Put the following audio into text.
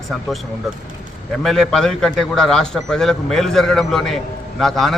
సంతోషం ఉండదు. ఎమ్మెల్యే పదవి కంటే కూడా రాష్ట్ర ప్రజలకు మేలు జరగడంలోనే నాకు ఆనందం.